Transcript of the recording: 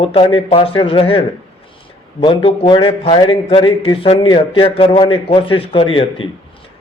પોતાની પાસે રહેલ બંદૂક વડે ફાયરિંગ કરી કિશનની હત્યા કરવાની કોશિશ કરી હતી.